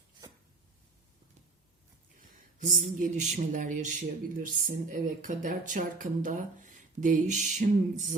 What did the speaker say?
Hızlı gelişmeler yaşayabilirsin. Evet, kader çarkında değişim.